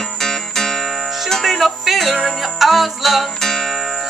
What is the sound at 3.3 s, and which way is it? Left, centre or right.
Music, centre.